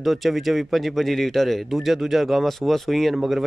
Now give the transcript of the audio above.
ددھ 24 24، 25 25 لیٹر ہے۔ دوجا دوجا گاواں سوآ سوئیاں، مگر۔